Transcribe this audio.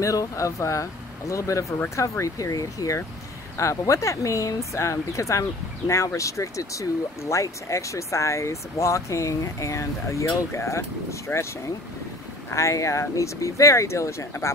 Middle of a little bit of a recovery period here. But what that means, because I'm now restricted to light exercise, walking, and yoga, stretching, I need to be very diligent about